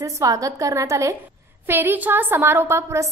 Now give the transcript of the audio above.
स्वागत करण्यात आले. फेरीच्या समारोपाप्रसंगी.